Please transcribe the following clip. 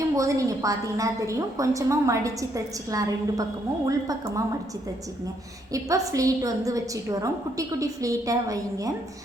போது நீங்கள் பார்த்தீங்கன்னா தெரியும், கொஞ்சமாக மடித்து தைச்சிக்கலாம். ரெண்டு பக்கமும் உள் பக்கமாக மடித்து தைச்சிக்கங்க. இப்போ ஃப்ளீட் வந்து வச்சுட்டு வரோம். குட்டி குட்டி ஃப்ளீட்டாக வைங்க.